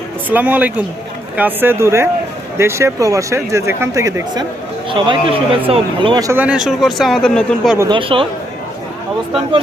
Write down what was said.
আসসালামু আলাইকুম। কাছে দূরে, দেশে প্রবাসে যে যেখান থেকে দেখছেন সবাইকে শুভেচ্ছা ও ভালোবাসা জানিয়ে শুরু করছে আমাদের নতুন পর্ব। দর্শক, অবস্থান।